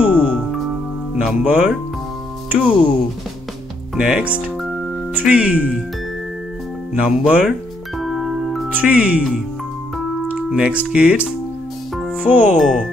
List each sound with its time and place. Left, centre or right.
0.0 s music: centre
1.4 s speech: centre
5.3 s speech: centre
6.9 s speech: centre
8.0 s music: centre
8.7 s speech: centre
10.5 s speech: centre
12.5 s speech: centre